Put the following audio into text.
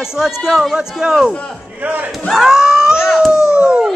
Let's go, let's go. You got it. Oh!